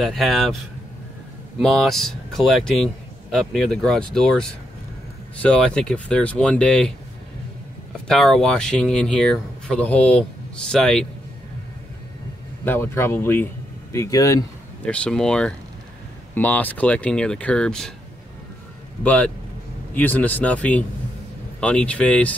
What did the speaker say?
That have moss collecting up near the garage doors. So I think if there's one day of power washing in here for the whole site, that would probably be good. There's some more moss collecting near the curbs, but using the Snuffy on each face.